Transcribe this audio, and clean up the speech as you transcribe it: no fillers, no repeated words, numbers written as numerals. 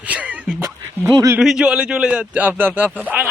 গুল্লুই জলে চলে যাচ্ছে। আস্তে আস্তে আস্তে।